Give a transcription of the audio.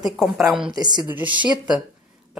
Tem que comprar um tecido de chita.